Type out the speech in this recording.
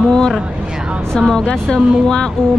Umur. Semoga semua.